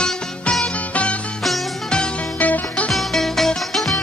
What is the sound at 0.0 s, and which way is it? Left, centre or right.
Music, centre.